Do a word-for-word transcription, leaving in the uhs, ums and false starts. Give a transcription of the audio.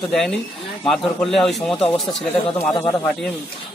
দেয়নি, মারধর করলে ওই সমস্ত অবস্থা ছেলেটাকে হয়তো মাথা ফাটা ফাটিয়ে।